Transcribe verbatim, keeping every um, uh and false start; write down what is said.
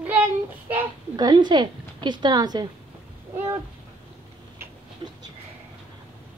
Gun से। Gun से? किस तरह से?